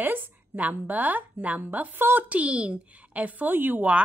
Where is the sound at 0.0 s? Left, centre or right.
Right.